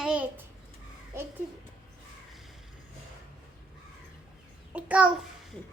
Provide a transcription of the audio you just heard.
Eight. Eight. Go.